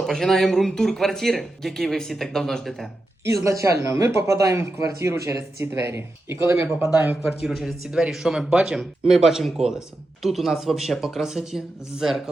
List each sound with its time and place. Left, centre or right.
0.0 s speech: centre
3.2 s speech: centre